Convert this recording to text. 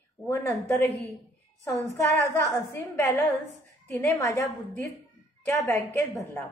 व नंतरही संस्काराचा असीम बॅलन्स तिने माझ्या बुद्धीच्या बँकेत भरला.